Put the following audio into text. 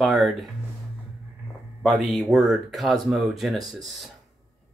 Inspired by the word cosmogenesis.